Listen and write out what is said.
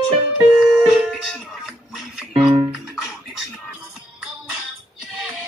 It's love when you feel hot in the cold. It's love.